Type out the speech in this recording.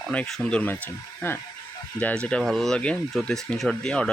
অনেক সুন্দর ম্যাচিং। হ্যাঁ, যার যেটা ভালো লাগে দ্রুত স্ক্রিনশট দিয়ে অর্ডার।